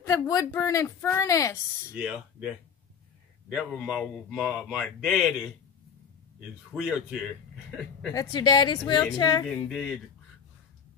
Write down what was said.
The wood burning furnace. Yeah, that was my daddy is wheelchair. That's your daddy's wheelchair? And he been dead.